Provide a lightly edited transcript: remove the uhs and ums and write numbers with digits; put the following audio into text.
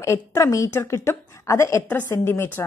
എത്ര മീറ്റർ കിട്ടും, അത് എത്ര സെന്റിമീറ്റർ?